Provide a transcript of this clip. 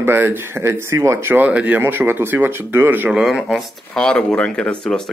Egy szivaccsal, egy ilyen mosogató szivaccsal dörzsölöm azt 3 órán keresztül azt a